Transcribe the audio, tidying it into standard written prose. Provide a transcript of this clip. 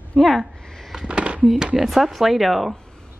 Yeah. It's a Play-Doh.